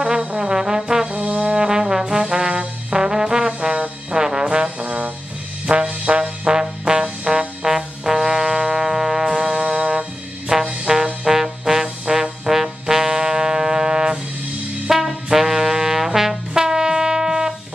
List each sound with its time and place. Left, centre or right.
0.4 s trombone: centre
1.0 s trombone: right
1.5 s trombone: centre
4.7 s trombone: right
11.2 s trombone: centre
14.9 s brass instrument: centre